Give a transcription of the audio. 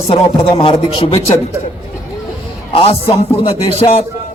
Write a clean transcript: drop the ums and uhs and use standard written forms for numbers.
सर्वप्रथम हार्दिक शुभेच्छा देतो. आज संपूर्ण देशात.